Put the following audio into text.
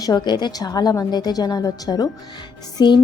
షోకి అయితే చాలా మంది అయితే జనాలు వచ్చారు. సీన్.